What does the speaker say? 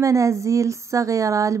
المنازل الصغيرة.